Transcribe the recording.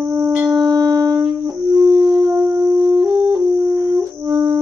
(no speech)